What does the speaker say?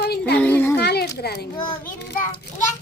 காலை எடுத்துறாதீங்க. கோவிந்தா. இங்க.